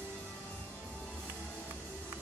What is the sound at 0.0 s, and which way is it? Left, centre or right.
Music, left.